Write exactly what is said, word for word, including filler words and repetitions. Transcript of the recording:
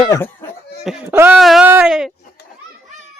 ઓય ઓય.